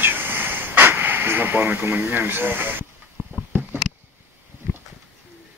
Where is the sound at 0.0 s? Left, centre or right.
Right.